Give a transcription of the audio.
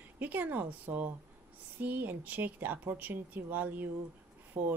You can also see and check the opportunity value for